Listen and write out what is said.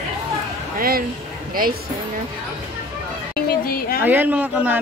Ayan, guys, ayan na. Ayan mga kamami.